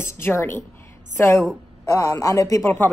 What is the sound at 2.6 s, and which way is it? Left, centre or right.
Speech, left.